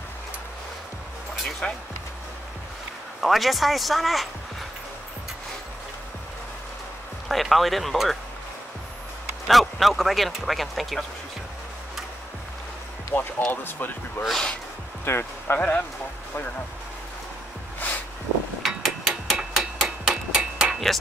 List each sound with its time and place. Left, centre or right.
1.3 s speech: centre
3.2 s speech: centre
7.2 s speech: centre
9.5 s speech: centre
13.1 s speech: left
14.2 s speech: centre
15.0 s speech: left
17.7 s a sound: left
18.6 s a sound: centre
19.5 s tick-tock: centre
20.9 s speech: centre